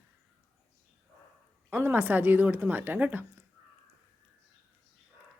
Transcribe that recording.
ഒന്ന് മസാജ് ചെയ്ത് കൊടുത്ത് മാറ്റാം കേട്ടോ.